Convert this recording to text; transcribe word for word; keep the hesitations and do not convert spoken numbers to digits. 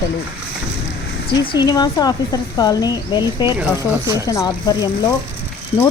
Shri Srinivasa officers colony welfare association ఆధ్వర్యంలో.